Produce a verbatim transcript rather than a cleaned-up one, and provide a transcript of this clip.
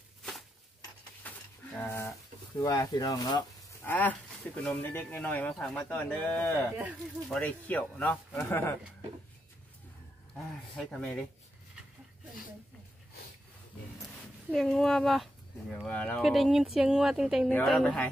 ก็คือว่าพี่น้องเนาะอ่ะซื้อขนมเล็กๆน้อยๆมาฝากมาต้อนเด้อ พอได้เคี่ยวเนาะ ให้ทำไมดิ เลี้ยงงัวบ่ เดี๋ยวว่าเรา คือได้ยินเสียงงัวเต็งๆ เดี๋ยวเราไปหา